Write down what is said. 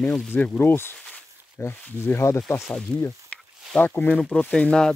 Uns bezerros grossos, bezerrada tá sadia, tá comendo proteinado.